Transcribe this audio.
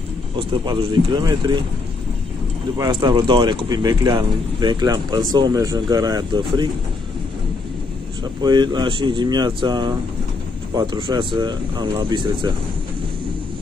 140 de km. După aia stat vreo 2 ore cu prin Beclean pe Someș, în gara aia de frig. Și apoi la 5 dimineața, 46, am la Bistrița.